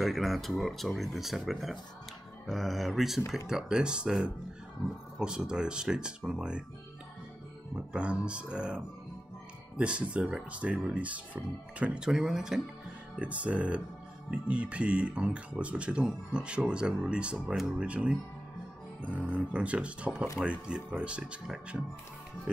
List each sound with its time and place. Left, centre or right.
0.0 s speech: centre
7.7 s speech: centre
13.2 s speech: centre